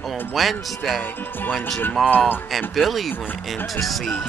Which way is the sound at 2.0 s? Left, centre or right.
Left.